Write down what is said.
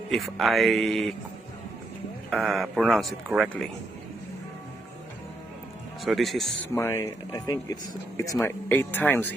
If I pronounce it correctly. So this is my, I think it's my 8 times.